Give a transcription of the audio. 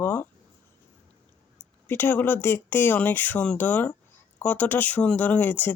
পিঠাগুলো দেখতেই অনেক সুন্দর, কতটা সুন্দর হয়েছে।